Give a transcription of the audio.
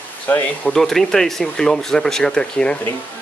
Isso aí. Rodou 35 km, né, para chegar até aqui, né?